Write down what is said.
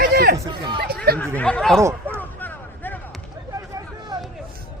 세팅 민주동 바로.